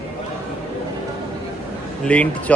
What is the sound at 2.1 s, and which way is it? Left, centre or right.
Speech, centre.